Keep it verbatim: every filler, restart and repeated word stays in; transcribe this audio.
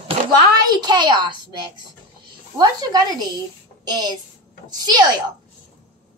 Dry chaos mix. What you're gonna need is cereal.